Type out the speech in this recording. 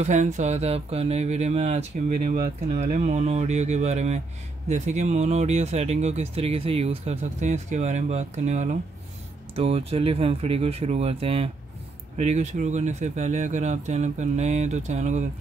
Friends, स्वागत है आपका नए वीडियो में। आज के वीडियो में बात करने वाले हैं मोनो ऑडियो के बारे में। जैसे कि mono audio setting को किस तरीके से यूज़ कर सकते हैं, इसके बारे में बात करने वाला हूँ। तो चलिए फ्रेंड्स, वीडियो को शुरू करते हैं। वीडियो को शुरू करने से पहले अगर आप चैनल पर नए हैं तो चैनल को